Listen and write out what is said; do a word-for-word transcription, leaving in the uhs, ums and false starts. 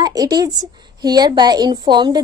It is hereby informed.